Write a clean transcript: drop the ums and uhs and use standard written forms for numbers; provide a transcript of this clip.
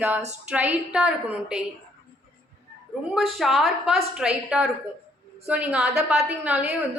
ஸ்ட்ரைட்டாக இருக்கணும் டெய்ல், ரொம்ப ஷார்ப்பாக ஸ்ட்ரைட்டாக இருக்கும். ஸோ நீங்கள் அதை பார்த்தீங்கனாலே வந்து.